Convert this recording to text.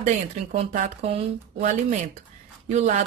Dentro, em contato com o alimento. E o lado